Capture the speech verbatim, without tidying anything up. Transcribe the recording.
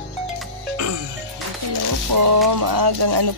Hello po, maagang ano.